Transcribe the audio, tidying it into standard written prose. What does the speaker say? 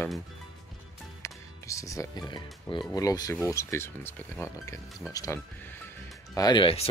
Just as that, you know, we'll obviously water these ones, but they might not get as much done. Anyway, so.